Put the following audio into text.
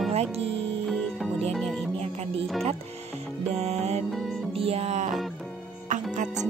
Lagi. Kemudian yang ini akan diikat dan dia angkat.